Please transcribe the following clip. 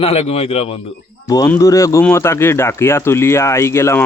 নালে ঘুমাইতরা বন্ধু। বন্ধুরে ঘুমো তাকে ডাকিয়া তুলিয়া আই গেলাম।